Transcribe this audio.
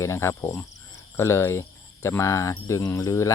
นะครับผมก็เลยจะมาดึงรื้อ